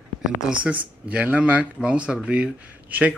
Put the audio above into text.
Entonces ya en la Mac vamos a abrir Check.